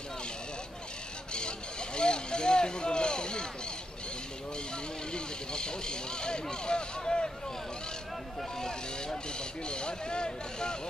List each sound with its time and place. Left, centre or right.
1.3 s vehicle: left
5.1 s speech: left
8.5 s speech: left